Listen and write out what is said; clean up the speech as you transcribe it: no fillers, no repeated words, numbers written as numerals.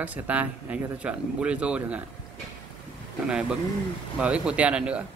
Các style này, chúng ta chọn Bolero chẳng hạn. Thằng này bấm vào Export này nữa.